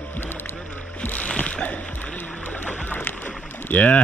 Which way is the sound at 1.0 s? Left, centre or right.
Left.